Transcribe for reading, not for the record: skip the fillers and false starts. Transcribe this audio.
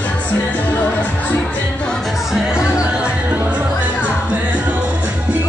Cielo, si tengo de cerca el olor de tu pelo.